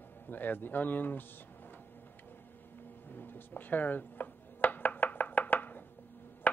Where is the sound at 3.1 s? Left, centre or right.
Left.